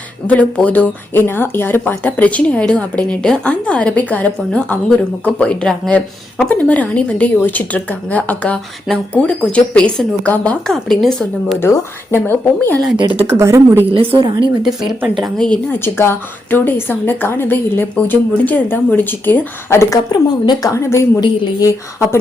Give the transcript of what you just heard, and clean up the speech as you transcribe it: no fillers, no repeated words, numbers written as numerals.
இவ்வளோ போதும், ஏன்னா யாரும் பார்த்தா பிரச்சனை ஆயிடும் அப்படின்னுட்டு அந்த அரபிக்கார பொண்ணு அவங்க ரூமுக்கு போயிடுறாங்க. அப்போ நம்ம ராணி வந்து யோசிச்சுட்டு இருக்காங்க, அக்கா நான் கூட கொஞ்சம் பேசணும்க்கா வாக்கா அப்படின்னு சொல்லும்போது நம்ம பொம்மையால் அந்த இடத்துக்கு வர முடியல. ஸோ ராணி வந்து ஃபீல் பண்ணுறாங்க, என்ன ஆச்சுக்கா, 2 டேஸ் அவனை காணவே இல்லை, பூஜை முடிஞ்சது தான் முடிஞ்சிக்கு, அதுக்கப்புறமா அவனை காணவே முடியலையே. அப்போ.